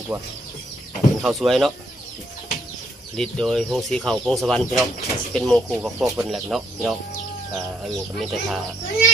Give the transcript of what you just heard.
กว่า เป็นข้าวสวยเนาะ ผลิตโดยโรงสีข้าวพงสวรรค์พี่น้องสิเป็นโมคูกับพวกเพิ่นแหละเนาะพี่น้อง อื่นก็มีแต่ถ้า